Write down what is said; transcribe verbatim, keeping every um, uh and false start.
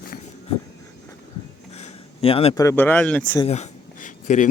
Я не прибиральниця, я керівник.